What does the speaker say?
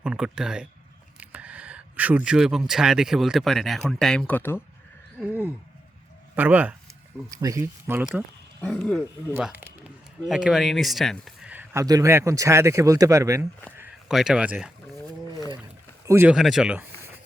করতে হয়। সূর্য এবং ছায়া দেখে বলতে পারেন এখন টাইম কত? পারবা? দেখি বলো তো। বাহ, একেবারে ইনস্ট্যান্ট। আব্দুল ভাই এখন ছায়া দেখে বলতে পারবেন কয়টা বাজে। ওই যে ওখানে চলো।